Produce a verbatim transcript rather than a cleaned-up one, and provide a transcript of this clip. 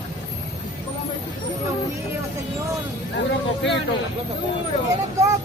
Dios mío, señor. Puro coquito. Duro. ¿Tiene coco?